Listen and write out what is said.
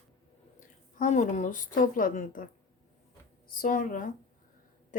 Hamurumuz toplandı. Sonra.